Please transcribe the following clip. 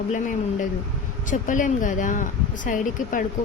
ఏమి ఉండదు. చెప్పలేం కదా, సైడ్కి పడుకో.